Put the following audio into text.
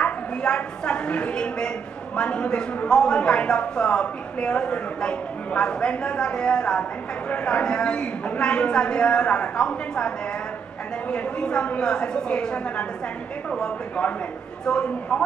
We are suddenly dealing with money with all kind of players, and like our vendors are there, our manufacturers are there, our clients are there, our accountants are there, and then we are doing some association and understanding paperwork with government. So in all